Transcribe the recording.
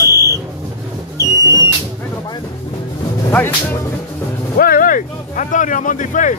Ay. Wey, wey, Antonio, Mondife.